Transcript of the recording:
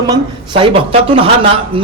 मग साई भक्तातून हा.